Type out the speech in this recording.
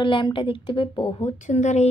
ଲ୍ୟାମ୍ପଟା ଦେଖିଥିବେ, ବହୁତ ସୁନ୍ଦର।